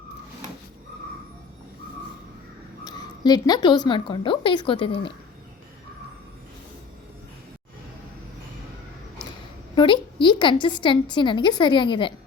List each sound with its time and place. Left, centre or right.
2.8 s a woman's voice: centre
9.7 s a woman's voice: centre